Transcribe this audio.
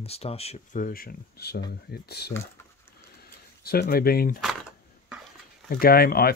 The Starship version. So it's certainly been a game I